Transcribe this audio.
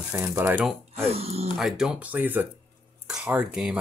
Fan, but I don't play the card game.